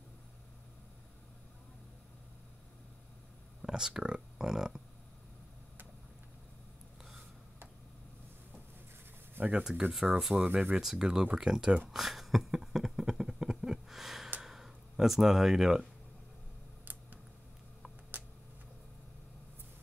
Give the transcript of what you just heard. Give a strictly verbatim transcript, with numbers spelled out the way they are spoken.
Ah, screw it. Why not? I got the good ferrofluid. Maybe it's a good lubricant too. That's not how you do it.